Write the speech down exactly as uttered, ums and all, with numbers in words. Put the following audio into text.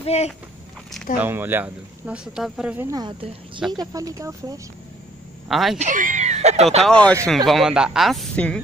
Ver. Tá. Dá uma olhada. Nossa, não dá pra ver nada. Aqui dá pra ligar o flash. Ai, então tá ótimo. Vamos andar assim.